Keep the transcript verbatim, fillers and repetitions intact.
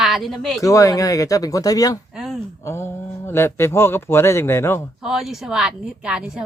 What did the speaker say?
นี่นะเม คือว่าง่ายๆก็เจ้าเป็นคนไทยเวียง เออ อ๋อและไปพ่อกับผัวได้จังไดเนาะ พออยู่สวรรค์เหตุการณ์ที่ส